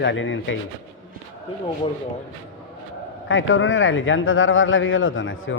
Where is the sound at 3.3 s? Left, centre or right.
Left.